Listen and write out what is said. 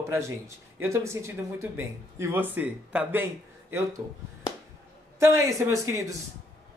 Pra gente. Eu tô me sentindo muito bem. E você? Tá bem? Eu tô. Então é isso, meus queridos.